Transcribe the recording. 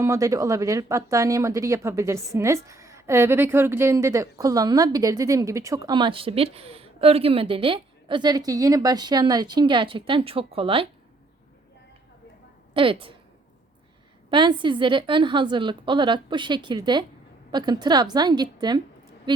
Modeli olabilir. Battaniye modeli yapabilirsiniz. Bebek örgülerinde de kullanılabilir. Dediğim gibi çok amaçlı bir örgü modeli. Özellikle yeni başlayanlar için gerçekten çok kolay. Evet. Ben sizlere ön hazırlık olarak bu şekilde bakın trabzan gittim.